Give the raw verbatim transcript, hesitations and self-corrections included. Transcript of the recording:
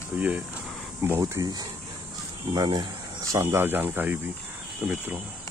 तो ये बहुत ही मैंने शानदार जानकारी दी। तो मित्रों।